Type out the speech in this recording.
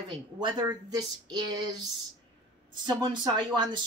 Whether this is someone saw you on the